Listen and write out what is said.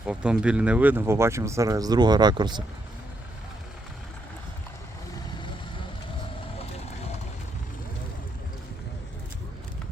Автомобіль не видно, побачимо зараз з другого ракурсу.